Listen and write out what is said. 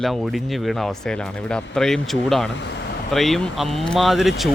എല്ലാം ഒടിഞ്ഞു വീണ അവസ്ഥയിലാണ്. ഇവിടെ അത്രയും ചൂടാണ്, അത്രയും അമ്മാതിരി.